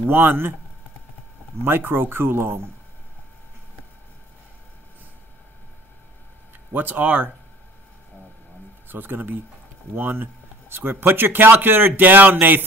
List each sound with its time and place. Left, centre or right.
0.0 s speech: right
1.6 s speech: right
6.7 s speech: right
8.8 s speech: right